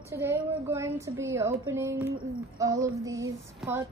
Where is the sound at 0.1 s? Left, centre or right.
Centre.